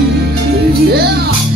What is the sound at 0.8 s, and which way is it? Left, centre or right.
Speech, right.